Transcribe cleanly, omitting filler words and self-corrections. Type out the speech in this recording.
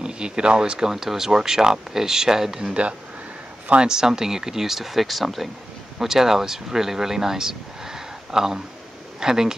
He could always go into his workshop, his shed, and find something he could use to fix something, which I thought was really, really nice. I think